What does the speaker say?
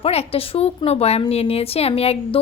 একটা শুকনো বয়াম নিয়ে নিয়েছি আমি। একদম।